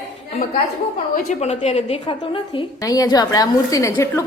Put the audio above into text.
આમાં કાચબો પણ હોય છે, પણ અત્યારે દેખાતો નથી. અહીંયા જો આપણે આ મૂર્તિને જેટલું